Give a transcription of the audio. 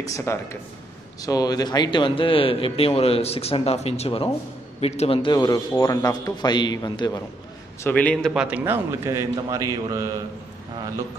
ஃபிக்ஸடாக இருக்குது. ஸோ இது ஹைட்டு வந்து எப்படியும் ஒரு 6.5 இன்ச்சு வரும். விட்த்து வந்து ஒரு 4.5 to 5 வந்து வரும். ஸோ வெளியேருந்து பார்த்தீங்கன்னா உங்களுக்கு இந்த மாதிரி ஒரு லுக்.